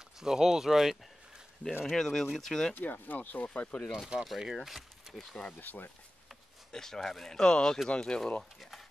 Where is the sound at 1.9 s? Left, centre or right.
Centre.